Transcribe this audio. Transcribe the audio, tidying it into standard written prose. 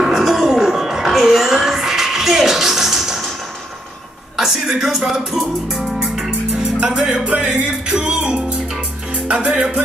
Who is this? I see the girls by the pool, and they are playing it cool, and they are playing.